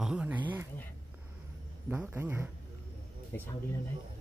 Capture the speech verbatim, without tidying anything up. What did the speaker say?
Ờ nè. Đó cả nhà. Thì sao đi lên đây?